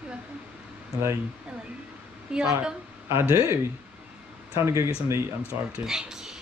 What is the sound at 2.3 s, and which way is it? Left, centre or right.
Speech, centre.